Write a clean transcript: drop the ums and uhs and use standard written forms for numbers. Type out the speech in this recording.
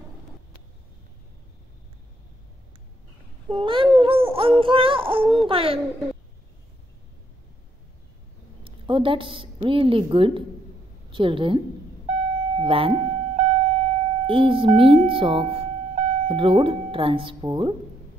Ma'am, we enjoy in van. Oh, that's really good, children. Van is means of road transport.